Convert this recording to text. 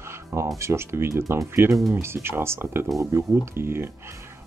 Все, что видят на эфириуме, сейчас от этого бегут и.